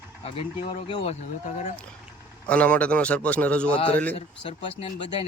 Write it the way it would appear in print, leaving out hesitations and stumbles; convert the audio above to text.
આ ગંદકી વાળો કેવો છે જોતા ખરા. આના માટે તમે સરપંચને રજૂઆત કરેલી? સરપંચને ને બધાને.